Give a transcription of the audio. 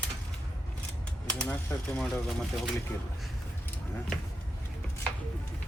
ಇದು ನಾಲ್ಕು ಸರ್ತಿ ಮಾಡುವಾಗ ಮತ್ತೆ ಹೋಗಲಿಕ್ಕೆ ಇಲ್ಲ. ಹಾಂ?